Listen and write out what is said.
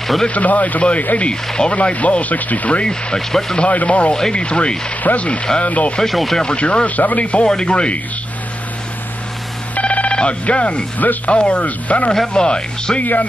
Predicted high today, 80. Overnight low, 63. Expected high tomorrow, 83. Present and official temperature, 74 degrees. Again, this hour's banner headline, CNN.